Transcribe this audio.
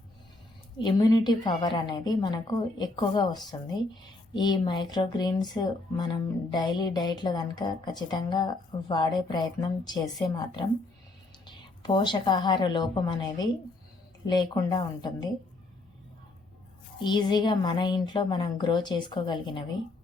Immunity power అనేది మనకు ఎక్కువగా వస్తుంది. ఈ మైక్రోగ్రీన్స్ మనం డైలీ డైట్లో కనుక ఖచ్చితంగా వాడే ప్రయత్నం చేస్తే మాత్రం పోషకాహార లోపం అనేది లేకుండా ఉంటుంది. ఈజీగా మన ఇంట్లో మనం గ్రో చేసుకోగలిగినవి.